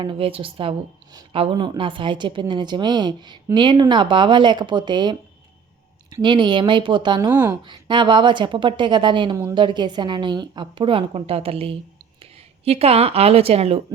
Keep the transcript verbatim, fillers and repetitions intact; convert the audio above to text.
నువ్వే చూస్తావు. అవును, నా సాయి చెప్పింది నిజమే. నేను నా బాబా లేకపోతే నేను ఏమైపోతాను, నా బాబా చెప్పబట్టే కదా నేను ముందడుగేశానని అప్పుడు అనుకుంటావు తల్లి. ఇక ఆలోచనలు.